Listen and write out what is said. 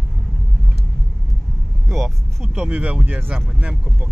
Jó, a futóműve úgy érzem, hogy nem kopog.